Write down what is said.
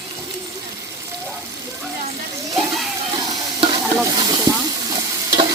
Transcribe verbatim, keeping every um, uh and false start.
நல்லா கிண்டிக்கலாம்.